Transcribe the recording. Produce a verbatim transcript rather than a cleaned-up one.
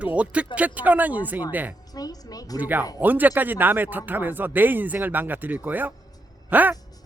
어떻게 태어난 인생인데 우리가 언제까지 남의 탓하면서 내 인생을 망가뜨릴 거예요? 에?